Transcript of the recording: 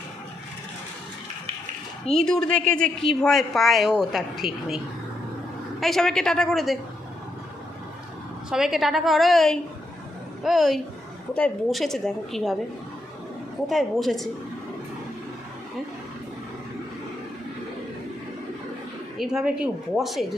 ইঁদুর দেখে যে কি ভয় পায় ও তার ঠিক নেই। এই সবাইকে টাটা করে দে, সবাইকে টাটা কর। ওই ওই কোথায় বসেছে দেখো, কিভাবে কোথায় বসেছে। হ্যাঁ, এইভাবে কেউ বসে?